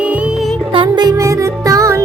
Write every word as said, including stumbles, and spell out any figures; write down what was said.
தந்தை வெறுத்தால்.